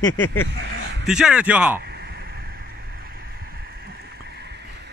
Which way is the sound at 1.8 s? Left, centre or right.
Right.